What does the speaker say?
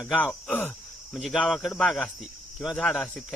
गाव म्हणजे गावाकडे बाग असते किंवा झाडं असतात.